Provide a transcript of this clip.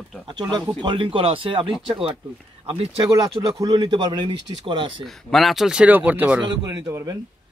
আঁচলটা খুব ফোল্ডিং করা আছে। আপনি ইচ্ছা করলে আঁচলটা খুলেও নিতে পারবেন, এখানে স্টিচ করা আছে, মানে আঁচল ছেড়েও পড়তে পারবেন, করে নিতে পারবেন।